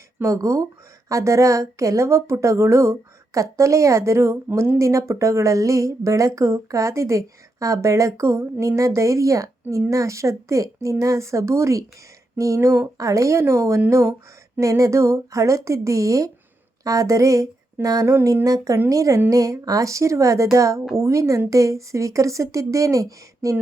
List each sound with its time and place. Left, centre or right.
0.2 s speech: right
4.4 s speech: right
4.8 s speech: right
12.5 s speech: right
13.0 s speech: right
14.6 s speech: right
18.0 s speech: right
18.4 s speech: right